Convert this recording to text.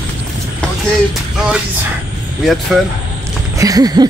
Okay, boys, we had fun.